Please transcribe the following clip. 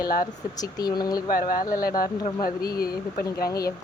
எல்லோரும் சிரிச்சுக்கிட்டு இவனுங்களுக்கு வேறு வேலை இல்லைடான்ற மாதிரி இது பண்ணிக்கிறாங்க.